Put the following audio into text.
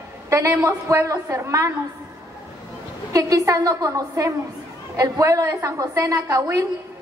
Tenemos pueblos hermanos que quizás no conocemos. El pueblo de San José Nacahuil.